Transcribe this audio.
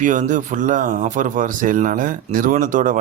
வந்து ஃபுல்லாக offer for சேல்னால நிறுவனத்தோட.